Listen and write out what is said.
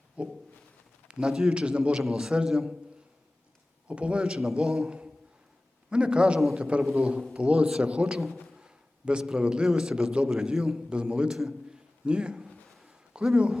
Надіючись на Боже милосердя, уповаючи на Бога, ми не кажемо: тепер буду поводитися, як хочу, без справедливості, без добрих діл, без молитви. Ні. Коли ми